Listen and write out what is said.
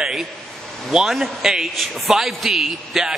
1H5D-